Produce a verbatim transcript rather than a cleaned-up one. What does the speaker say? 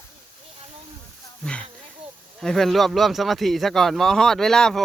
ให้เพิ่นรวบรวมสมาธิซะก่อนบ่ฮอดเวลาพอ